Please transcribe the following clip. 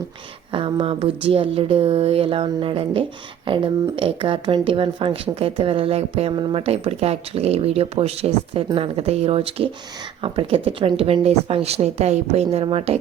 మా బుజ్జి అల్లుడు ఎలా ఉన్నాడండి. అండ్ ఇక 21 ఫంక్షన్కి అయితే వెళ్ళలేకపోయామన్నమాట. ఇప్పటికి యాక్చువల్గా ఈ వీడియో పోస్ట్ చేస్తున్నాను కదా ఈ రోజుకి, అప్పటికైతే 21 డేస్ ఫంక్షన్ అయితే అయిపోయిందనమాట.